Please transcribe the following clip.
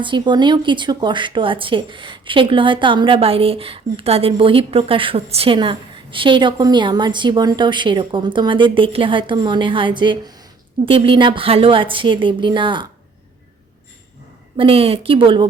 জীবনেও কিছু কষ্ট আছে, সেগুলো হয়তো আমরা বাইরে তাদের বহিঃপ্রকাশ হচ্ছে না। সেই রকমই আমার জীবনটাও সেরকম। তোমাদের দেখলে হয়তো মনে হয় যে দেবলীনা ভালো আছে, দেবলীনা মানে কি বলবো।